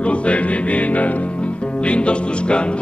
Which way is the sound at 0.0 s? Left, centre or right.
Left.